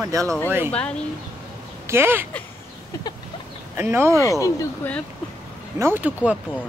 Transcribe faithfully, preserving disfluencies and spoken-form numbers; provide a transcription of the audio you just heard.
Modelo hoy. Body. ¿Qué? No. En tu cuerpo. No tu cuerpo.